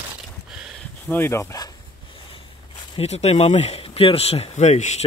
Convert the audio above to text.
No i dobra. I tutaj mamy pierwsze wejście.